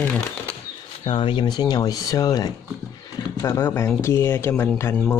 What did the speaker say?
Rồi bây giờ mình sẽ nhồi sơ lại. Và các bạn chia cho mình thành 10.